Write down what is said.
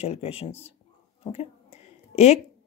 Equations. Okay, एक।